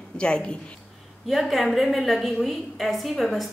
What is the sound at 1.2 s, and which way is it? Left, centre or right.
A woman's voice, centre.